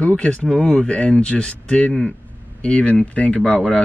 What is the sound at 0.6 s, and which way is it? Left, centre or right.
Speech, left.